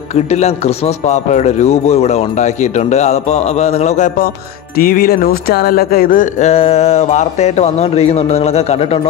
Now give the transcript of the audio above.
കിടിലം ക്രിസ്മസ് പാപ്പയുടെ രൂപം ഇവിടെ ഉണ്ടാക്കിയിട്ടുണ്ട്. അതപ്പോൾ നിങ്ങളൊക്കെ ഇപ്പോൾ TV-യിലെ ന്യൂസ് ചാനലിലൊക്കെ ഇത് വാർത്തയായിട്ട് വന്നുകൊണ്ടിരിക്കുന്നുണ്ട്. നിങ്ങളൊക്കെ കണ്ടിട്ടുണ്ടോ?